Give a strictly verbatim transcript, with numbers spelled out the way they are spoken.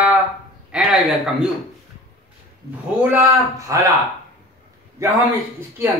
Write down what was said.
And I welcome you. भोला भाला, जब हम इस, इसकी।